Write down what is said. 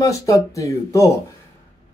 ましたっていうと、